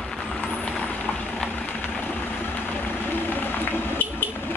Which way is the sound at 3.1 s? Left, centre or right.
Left.